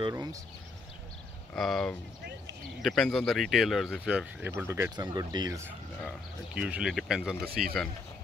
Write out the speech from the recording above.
Showrooms. Depends on the retailers if you're able to get some good deals. It usually depends on the season.